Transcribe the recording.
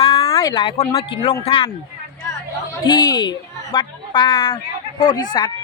ายหลายคนมากินโรงทาน ที่วัดป่าโพธิสัตว์